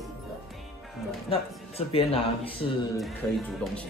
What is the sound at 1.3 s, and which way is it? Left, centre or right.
Speech, centre.